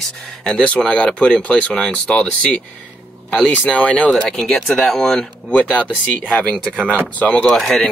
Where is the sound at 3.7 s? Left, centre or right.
Left.